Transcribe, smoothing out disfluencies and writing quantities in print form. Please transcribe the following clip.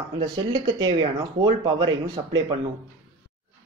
அந்த செல்லுக்கு தேவையான ஹோல் பவரையும் சப்ளை பண்ணும்.